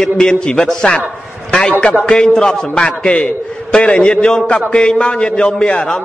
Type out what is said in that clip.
តបៀនជីវិតសត្វ អាចកឹបកេងទ្រព្យសម្បត្តិគេ។ ពេលដែលញាតិញោមកឹបកេងមក ញាតិញោមមានអារម្មណ៍